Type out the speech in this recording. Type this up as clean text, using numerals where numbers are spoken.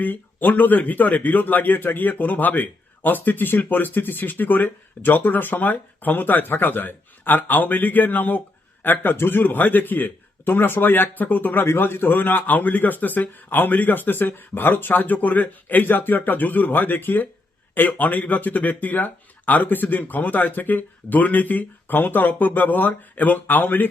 অন্যদের ভিতরে বিরোধ লাগিয়ে টাগিয়ে কোনোভাবে অস্থিতিশীল পরিস্থিতি সৃষ্টি করে যতটা সময় ক্ষমতায় থাকা যায়, আর আওয়ামী লীগের নামক একটা জুজুর ভয় দেখিয়ে তোমরা সবাই এক থাকো, তোমরা বিভাজিত হও না, আওয়ামী লীগ আসতেছে, আওয়ামী লীগ আসতেছে, ভারত সাহায্য করবে, এই জাতীয় একটা জুজুর ভয় দেখিয়ে এই অনির্বাচিত ব্যক্তিরা আরো কিছুদিন ক্ষমতায় থেকে দুর্নীতি, ক্ষমতার অপব্যবহার এবং আওয়ামী লীগ।